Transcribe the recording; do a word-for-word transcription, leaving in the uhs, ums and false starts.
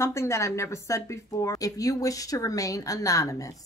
Something that I've never said before. If you wish to remain anonymous.